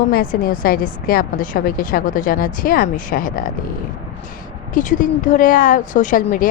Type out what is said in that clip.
SA news সাইডসকে আপনাদের সবাইকে স্বাগত জানাচ্ছি। আমি শাহেদা আলী। কিছুদিন ধরে সোশ্যাল মিডিয়া।